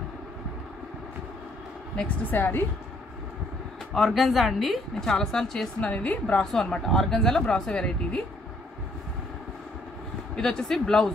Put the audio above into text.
Next sari organza అండి. నేను చాలాసార్లు చేస్తున్నాను. ఇది బ్రాసో అనమాట, ఆర్గంజాలో బ్రాసో వెరైటీ ఇది. ఇది వచ్చేసి బ్లౌజ్.